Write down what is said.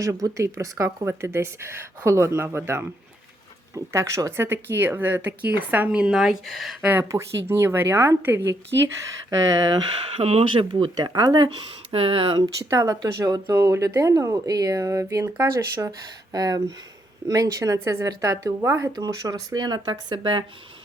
Бути і проскакувати десь холодна вода. Так що це такі самі найпохідні варіанти, в які може бути. Але читала теж одну людину, і він каже, що менше на це звертати уваги, тому що рослина так себе.